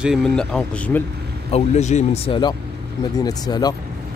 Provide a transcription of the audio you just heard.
جاي من عنق الجمل أو لا جاي من سالا، مدينة سالا.